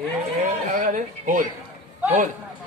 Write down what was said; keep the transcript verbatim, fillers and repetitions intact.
Hold. Hold.